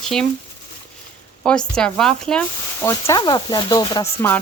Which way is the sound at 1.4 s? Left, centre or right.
Centre.